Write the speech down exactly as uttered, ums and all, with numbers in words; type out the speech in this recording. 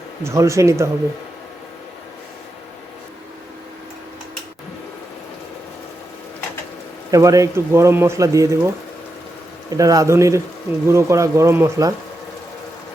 ঝলসে নিতে হবে। এবারে একটু গরম মশলা দিয়ে দেব। এটা রাঁধুনির গুঁড়ো করা গরম মশলা।